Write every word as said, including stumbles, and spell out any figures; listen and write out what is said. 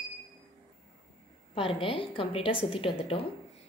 பாருங்கள், கம்ப்ளீட்டாக சுற்றிட்டு வந்துட்டோம்.